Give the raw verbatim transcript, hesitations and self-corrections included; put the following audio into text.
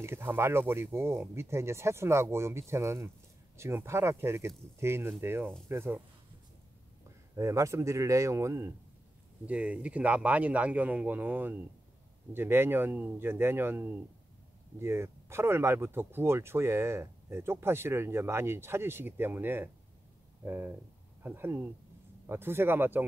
이렇게 다 말라버리고 밑에 이제 새순하고 요 밑에는 지금 파랗게 이렇게 돼 있는데요. 그래서 예, 말씀드릴 내용은 이제 이렇게 나, 많이 남겨놓은 거는 이제 매년 이제 내년 이제 팔월 말부터 구월 초에 쪽파씨를 이제 많이 찾으시기 때문에 예, 한, 한 두세 가마 정도.